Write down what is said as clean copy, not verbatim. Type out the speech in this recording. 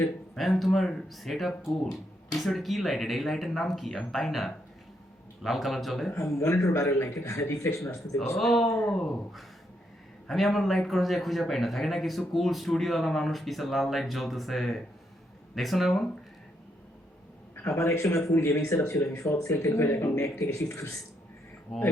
Man, তোমার set up কুল। পিছনে কি লাইট এটা? এই লাইটের নাম কি? আমি পাই না। লাল কালার চলে। মনিটর বাইরের লাইট, এটা রিফ্লেকশন আসতেছে। ও, আমি আমার লাইট কোনো জায়গায় খুঁজে পাই না। থাকে না কিছু কুল স্টুডিও ওয়ালা মানুষ, পিছে লাল লাইট জ্বলতেছে, দেখছো না এমন? আবার একসময় ফুল গেমিং সেটআপ ছিল, আমি সব সেল টেল করে এখন ম্যাক থেকে শিফট করছি। ও।